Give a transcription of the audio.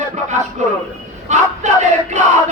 প্রকাশ করুন। আপনাদের কাজ।